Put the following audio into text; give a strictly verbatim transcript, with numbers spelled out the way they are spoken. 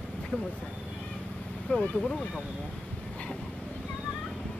でもさ、これ男の子かもね。